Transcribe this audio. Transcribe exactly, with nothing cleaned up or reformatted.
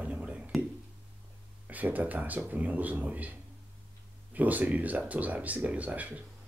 Abanyamurenge, faites attention ku nyungu z'umubiri. Byose biza tuzabisiga, bizashira.